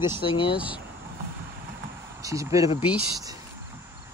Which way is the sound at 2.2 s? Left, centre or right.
Centre.